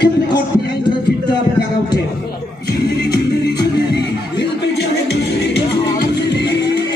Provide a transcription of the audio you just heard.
Caught behind হয়ে ফিরতে হবে ডাগআউটে।